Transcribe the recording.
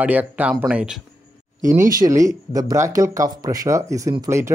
Cardiac tamponade. Initially, the brachial cuff pressure is inflated.